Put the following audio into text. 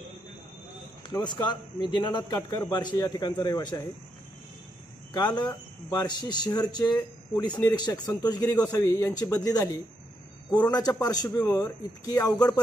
नमस्कार, मी दीनानाथ काटकर, बार्शी या ठिकाणचा रहिवासी आहे. काल बार्शी शहरचे पोलीस निरीक्षक संतोष गिरी गोसावी यांची बदली झाली. कोरोनाच्या पार्श्वभूमीवर इतकी अवघड.